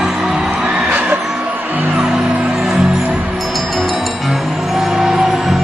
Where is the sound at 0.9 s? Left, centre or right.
Right.